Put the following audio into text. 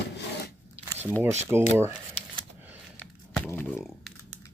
Some more score. Boom, boom.